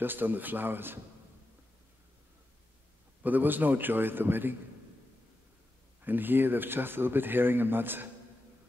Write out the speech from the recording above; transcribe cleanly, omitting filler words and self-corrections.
Just on the flowers. But there was no joy at the wedding. And here there's just a little bit herring and matzah.